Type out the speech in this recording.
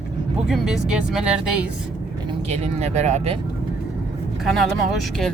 Bugün biz gezmelerdeyiz. Benim gelinle beraber. Kanalıma hoş geldiniz.